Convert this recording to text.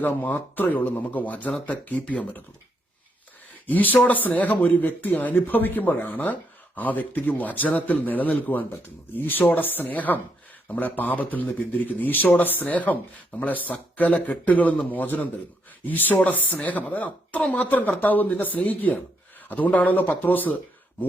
മാത്രമേ ഉള്ളൂ നമുക്ക് വചനത്തെ കീപ്പ് ചെയ്യാൻ പറ്റത്തുള്ളൂ. ഈശോയുടെ സ്നേഹം ഒരു വ്യക്തി അനുഭവിക്കുമ്പോഴാണ് ആ വ്യക്തിക്ക് വചനത്തിൽ നിലനിൽക്കുവാൻ പറ്റുന്നത്. ഈശോയുടെ സ്നേഹം നമ്മളെ പാപത്തിൽ നിന്ന് പിന്തിരിക്കുന്നു. ഈശോയുടെ സ്നേഹം നമ്മളെ സകല കെട്ടുകളിൽ നിന്ന് മോചനം തരുന്നു. ഈശോയുടെ സ്നേഹം, അതായത് അത്രമാത്രം കർത്താവ് നിന്നെ സ്നേഹിക്കുകയാണ്. അതുകൊണ്ടാണല്ലോ പത്രോസ്